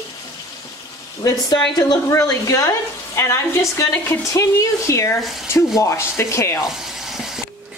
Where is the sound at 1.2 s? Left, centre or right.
Left.